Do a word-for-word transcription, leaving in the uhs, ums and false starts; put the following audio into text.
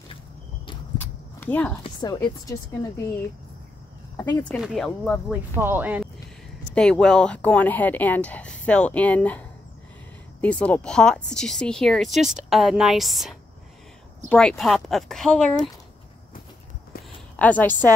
Yeah, so it's just gonna be, I think it's gonna be a lovely fall, and they will go on ahead and fill in these little pots that you see here. It's just a nice bright pop of color. As I said,